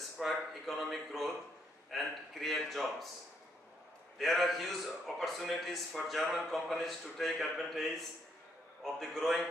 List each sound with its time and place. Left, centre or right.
0.2 s a man's voice: centre
4.2 s a man's voice: centre